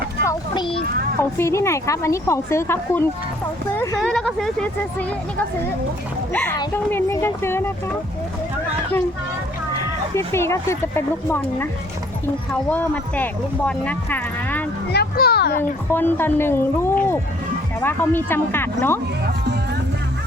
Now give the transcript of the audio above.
ของฟรี ของฟรีที่ไหนครับ อันนี้ของซื้อครับคุณ ของซื้อซื้อแล้วก็ซื้อซื้อซื้อซื้อนี่ก็ซื้อ เครื่องบินนี่ก็ซื้อนะคะ ที่ฟรีก็คือจะเป็นลูกบอลนะ King Power มาแจกลูกบอลนะคะ แล้วก็ หนึ่งคนต่อหนึ่งลูก แต่ว่าเขามีจำกัดเนาะ